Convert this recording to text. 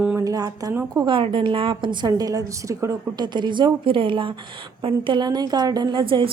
म्हणलं आता नको गार्डनला, आपण संडेला दुसरीकडं कुठेतरी जाऊ फिरायला. पण त्याला नाही गार्डनला जायचं.